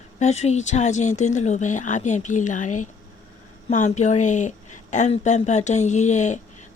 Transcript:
ဘက်ထရီချာဂျင်သွင်းသလိုပဲအားပြန်ပြည့်လာတယ်။မောင်ပြောတဲ့ M. Pemberton ရေးတဲ့။